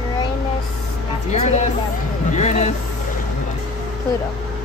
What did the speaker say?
Uranus, Neptune, Uranus. Uranus. Pluto.